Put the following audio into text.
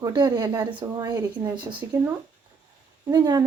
കൂട്ടുകാരെ എല്ലാവരും സുഖമായി ഇരിക്കുന്നു വിശ്വസിക്കുന്നു. ഇന്ന് ഞാൻ